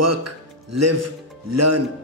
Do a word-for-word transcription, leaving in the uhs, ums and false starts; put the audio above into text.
Work, live, learn.